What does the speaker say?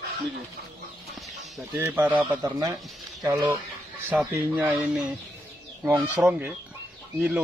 Jadi para peternak kalau sapinya ini ngongsrong nggih, ngilo.